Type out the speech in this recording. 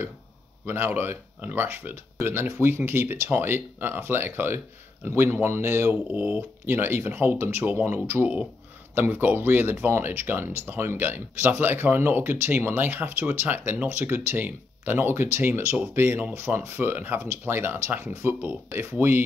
Ronaldo and Rashford. And then if we can keep it tight at Atletico and win 1-0 or, you know, even hold them to a 1-1 draw, then we've got a real advantage going into the home game. Because Atletico are not a good team. When they have to attack, they're not a good team. They're not a good team at sort of being on the front foot and having to play that attacking football. If we